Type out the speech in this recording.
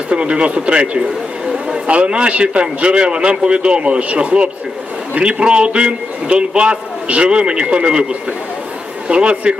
Частину 93-ї. Але наші там джерела нам повідомили, що, хлопці, Дніпро 1, Донбас живими ніхто не випустить. Тож вас всіх.